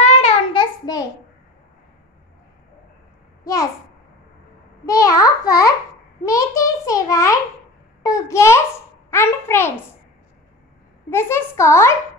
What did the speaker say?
On this day? Yes, they offer Meethi Sevai to guests and friends. This is called